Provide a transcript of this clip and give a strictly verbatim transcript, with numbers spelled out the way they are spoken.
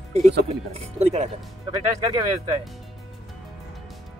सब कुछ लिखा रहता है। तो लिखा रहता है। तो फिर टेस्ट करके भेजता है।